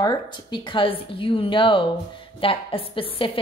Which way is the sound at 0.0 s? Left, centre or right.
Left.